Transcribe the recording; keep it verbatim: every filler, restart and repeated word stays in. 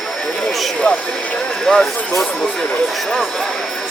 Тому що власність держави.